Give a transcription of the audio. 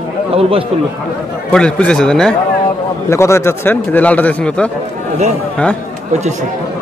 কেবল বয়স পড়লো। পড়লে বুঝেছে না? তাহলে কত চাচ্ছেন? এই যে লালটা চাচ্ছেন কত? হ্যাঁ 25।